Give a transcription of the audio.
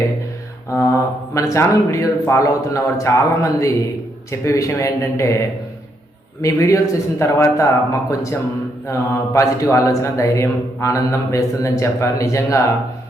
మన ఛానల్ వీడియోలు ఫాలో అవుతున్న వారు చాలామంది చెప్పే విషయం ఏంటంటే, మీ వీడియోలు చూసిన తర్వాత మాకు కొంచెం పాజిటివ్ ఆలోచన, ధైర్యం, ఆనందం వేస్తుందని చెప్పారు. నిజంగా.